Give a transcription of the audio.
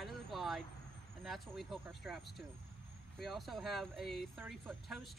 Of the glide, and that's what we hook our straps to. We also have a 30-foot tow